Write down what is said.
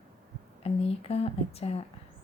อันนี้ก็อาจจะ